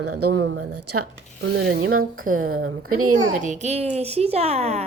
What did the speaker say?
너무 많아. 자, 오늘은 이만큼 그림 그리기 시작!